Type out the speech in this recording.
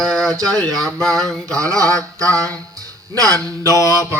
jayamaṅgalaggaṃ. Nandopanandabhujagaṃ